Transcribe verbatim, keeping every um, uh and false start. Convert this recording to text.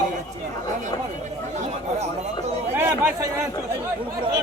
হ্যাঁ ভাই।